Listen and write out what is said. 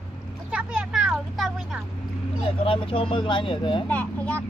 ចាប់វាមកវាទៅវិញហើយ នេះកន្លែងមកឈរមើលកន្លែងនេះឃើញ ណែប្រយ័ត្ន។